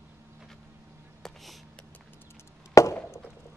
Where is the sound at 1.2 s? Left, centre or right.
Centre.